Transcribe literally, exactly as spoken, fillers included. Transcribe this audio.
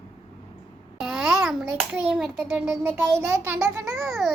ഏ നമ്മുടെ ക്രീം എടുത്തിട്ടുണ്ട് എന്റെ കയ്യില്. കണ്ടോ കണ്ടോ?